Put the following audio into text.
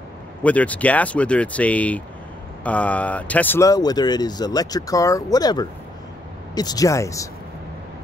Whether it's gas, whether it's a Tesla, whether it is electric car, whatever. It's جائز.